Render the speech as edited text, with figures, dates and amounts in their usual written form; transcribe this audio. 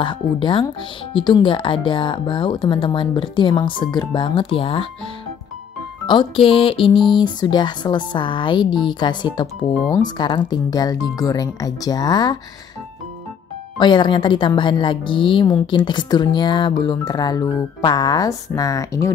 Udang itu nggak ada bau teman-teman, berarti memang seger banget ya. Oke, ini sudah selesai dikasih tepung, sekarang tinggal digoreng aja. Oh ya, ternyata ditambahan lagi, mungkin teksturnya belum terlalu pas. Nah, ini.